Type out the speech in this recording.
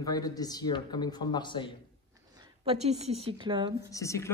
Invited this year, coming from Marseille. What is CC Club? CC Club.